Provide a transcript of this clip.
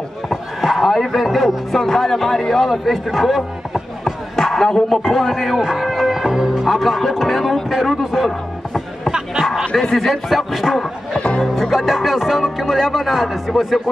Aí vendeu sandália, mariola, fez tricô. Não arrumou porra nenhuma. Acabou comendo um peru dos outros. Desse jeito se acostuma. Fica até pensando que não leva nada. Se você